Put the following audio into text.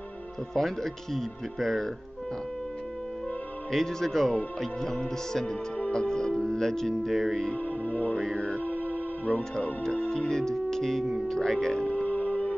To find a key bearer. Ages ago, a young descendant of the legendary warrior Roto defeated King Dragon.